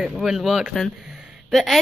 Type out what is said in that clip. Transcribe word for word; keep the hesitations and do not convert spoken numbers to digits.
It wouldn't work then. But